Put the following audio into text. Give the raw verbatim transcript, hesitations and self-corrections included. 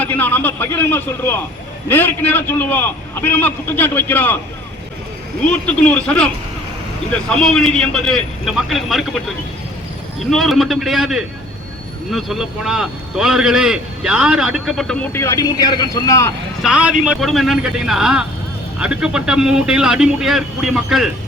நம்ம பகிரங்கமா சொல்றோம், நேருக்கு நேரா சொல்லுவோம், அபிரமா குற்றச்சாட்டு வைக்கிறோம். நூற்றுக்கு நூறு சதம் இந்த சமூக நீதி என்பது இந்த மக்களுக்கு மறுக்கப்பட்டிருக்கு. இன்னொரு மட்டும் கிடையாது, இன்னும் சொல்ல போனா தோழர்களே, யார் அடுக்கப்பட்ட மூட்டையில் அடிமூட்டையா இருக்குன்னு சொன்னா சாதி கொடுமை என்னன்னு கேட்டீங்கன்னா, அடுக்கப்பட்ட மூட்டையில் அடிமூட்டையா இருக்கக்கூடிய மக்கள்.